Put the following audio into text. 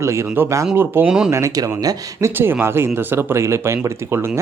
இருந்தோ பெங்களூர் போகணும்னு நினைக்கிறவங்க நிச்சயமாக இந்த சிறப்பு ரயிலை பயன்படுத்தி கொள்ளுங்க.